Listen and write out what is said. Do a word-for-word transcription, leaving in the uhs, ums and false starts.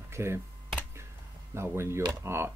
Okay, now when you are